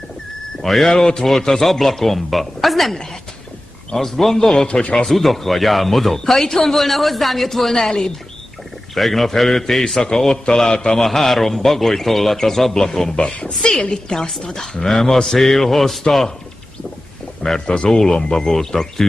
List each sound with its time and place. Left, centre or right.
0.6 s a man's voice: centre
0.9 s a man's voice: centre
8.9 s a man's voice: centre
10.0 s a man's voice: centre
13.2 s a woman's voice: left
13.5 s a man's voice: centre
17.4 s a man's voice: centre